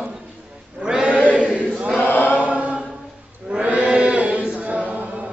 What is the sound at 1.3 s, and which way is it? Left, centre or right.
Chant, right.